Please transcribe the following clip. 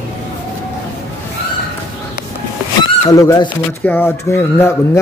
Hello guys, हम आ चुके हैं गंगा।